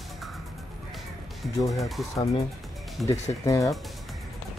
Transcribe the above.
जो है आपके सामने देख सकते हैं आप।